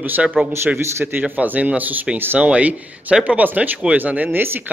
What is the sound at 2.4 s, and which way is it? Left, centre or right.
A man's voice, right.